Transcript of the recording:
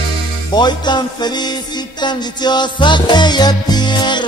Voy tan feliz y tan dichoso a aquella tierra.